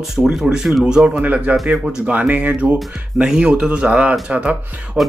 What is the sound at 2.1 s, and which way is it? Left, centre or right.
Speech, right.